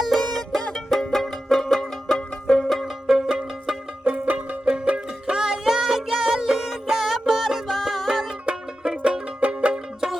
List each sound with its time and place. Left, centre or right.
0.2 s music: centre
2.8 s music: centre
4.0 s music: right
4.7 s music: right; by 8.3 s centre
8.4 s music: right